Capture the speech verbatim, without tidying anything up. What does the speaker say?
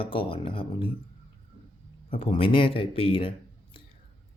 ก่อนนะครับตรงนี้ ผมไม่แน่ใจปีนะ